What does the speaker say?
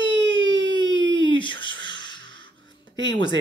He was